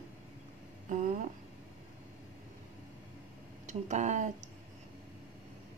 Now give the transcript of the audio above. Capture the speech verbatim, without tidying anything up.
Đó. Chúng ta.